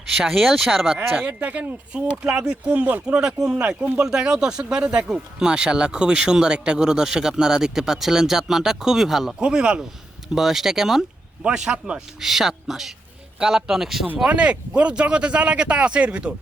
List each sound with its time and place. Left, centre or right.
0.2 s speech: centre
1.1 s speech: right
1.9 s speech: right
3.2 s speech: centre
9.4 s speech: centre
10.3 s speech: centre
11.4 s speech: centre
12.2 s speech: centre
14.3 s speech: right